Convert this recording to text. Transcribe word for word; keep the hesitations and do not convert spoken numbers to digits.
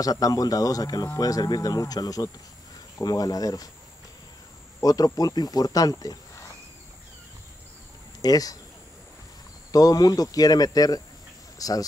Tan bondadosa que nos puede servir de mucho a nosotros como ganaderos. Otro punto importante es, todo mundo quiere meter.